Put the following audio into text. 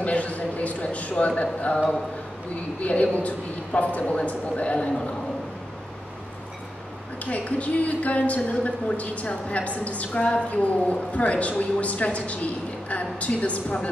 Measures in place to ensure that we are able to be profitable and support the airline on our own. Okay, could you go into a little bit more detail perhaps and describe your approach or your strategy to this problem?